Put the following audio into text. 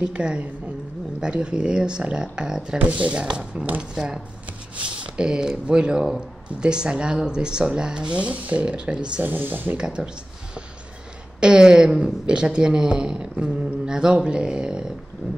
En varios videos a través de la muestra Vuelo Desalado Desolado que realizó en el 2014. Ella tiene una doble